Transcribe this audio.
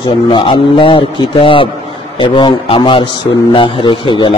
জন্য আল্লাহর কিতাব এবং আমার সুন্নাহ রেখে গেলাম।